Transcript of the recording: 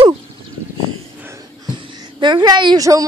Dan ga je zo.